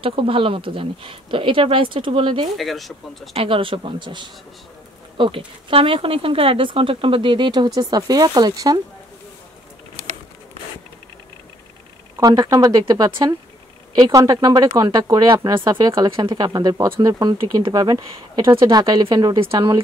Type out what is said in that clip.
খুব ভালো মতো জানি। তো এটার প্রাইসটা একটু বলে দিই, 1150। 1150। ওকে, তো আমি এখন এখানকার address contact number দিয়ে দিই। এটা হচ্ছে সাফিরা collection, contact number দেখতে পাচ্ছেন। এই কন্ট্যাক্ট নাম্বারে কন্ট্যাক্ট করে আপনারা সাফিরা কালেকশন থেকে আপনাদের পছন্দের পণ্যটি কিনতে পারবেন। এটা হচ্ছে Dhaka elephant road, eastern Mallika.